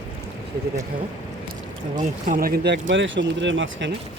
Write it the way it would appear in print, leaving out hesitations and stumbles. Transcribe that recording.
সেটি দেখাবো। এবং আমরা কিন্তু একবারে সমুদ্রের মাঝখানে।